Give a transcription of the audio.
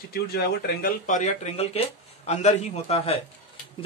जो है वो ट्रायंगल पर या ट्रायंगल के अंदर ही होता है।